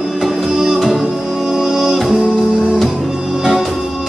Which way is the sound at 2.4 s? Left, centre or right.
Right.